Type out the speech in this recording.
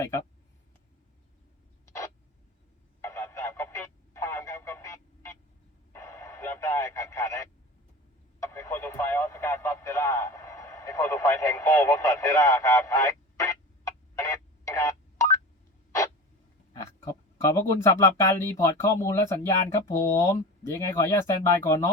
ครับ รับทราบก๊อปปี้ฟาร์มครับก๊อปปี้ รับได้ขาดขาดให้ Echo 25 Oscar Golf Sierra Echo 25 Tango Foxtrot Sierra ครับไอ อันนี้ครับ อ่ะขอบพระคุณสำหรับการ report ข้อมูลและสัญญาณครับผมเดี๋ยวยังไงขออนุญาต standby ก่อนเนาะ